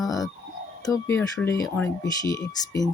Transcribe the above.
তবে আসলে অনেক বেশি।